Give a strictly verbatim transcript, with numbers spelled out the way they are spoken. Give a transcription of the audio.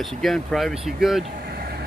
Again, privacy good.